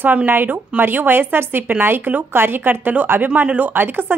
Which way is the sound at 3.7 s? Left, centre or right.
Right.